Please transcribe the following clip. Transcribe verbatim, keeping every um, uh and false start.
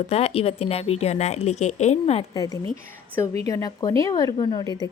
ಇವತ್ತಿನ ವಿಡಿಯೋನ ಇಲ್ಲಿಗೆ ಎಂಡ್ ಮಾಡ್ತಾ ಇದ್ದೀನಿ. ಸೊ ವಿಡಿಯೋನ ಕೊನೆಯವರೆಗೂ ನೋಡಿದ್ದಕ್ಕೆ.